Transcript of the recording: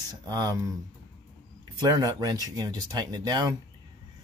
Flare nut wrench, you know, just tighten it down.